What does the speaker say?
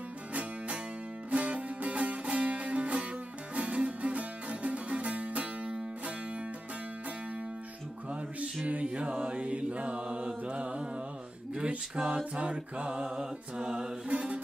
Şu karşı yaylada göç katar katar.